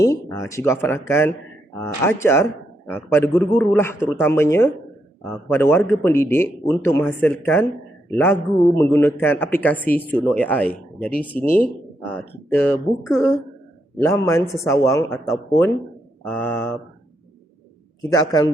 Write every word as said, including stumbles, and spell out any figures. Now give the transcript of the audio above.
Uh, Cikgu Afan akan uh, ajar uh, kepada guru-guru lah terutamanya, uh, kepada warga pendidik untuk menghasilkan lagu menggunakan aplikasi Suno A I. Jadi sini uh, kita buka laman sesawang ataupun uh, kita akan